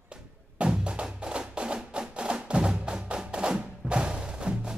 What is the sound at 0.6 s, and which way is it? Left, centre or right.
Music, right.